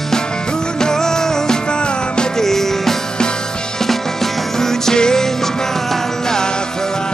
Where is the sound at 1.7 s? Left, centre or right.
Left.